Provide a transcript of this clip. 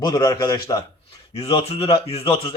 Budur arkadaşlar. %30 lira, %30.